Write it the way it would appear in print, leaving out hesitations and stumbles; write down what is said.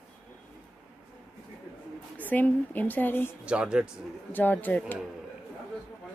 Same ఏం sari? Georgettes. Georgette.